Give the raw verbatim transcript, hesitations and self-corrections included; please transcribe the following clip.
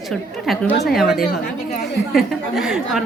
ছোট্ট ঠাকুরমশাই আমাদের হবে। আমার।